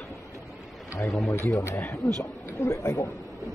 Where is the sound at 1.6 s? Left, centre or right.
Left.